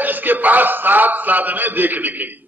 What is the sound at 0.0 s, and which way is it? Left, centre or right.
A man's voice, right.